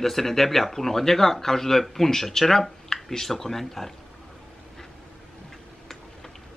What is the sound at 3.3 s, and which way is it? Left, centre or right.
Speech, centre.